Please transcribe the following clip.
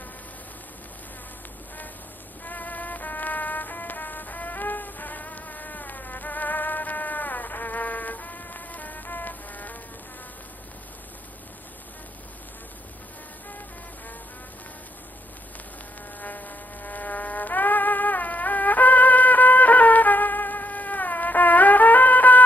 (no speech)